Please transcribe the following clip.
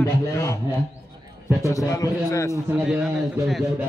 Mbah Lewa ya. Fotografer yang sengaja jauh-jauh.